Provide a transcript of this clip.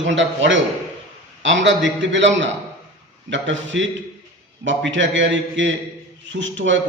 ঘন্টার পরেও আমরা দেখতে পেলাম না ডাক্তার সিট বা পিঠা কেয়ারিকে সুষ্ঠুভাবে।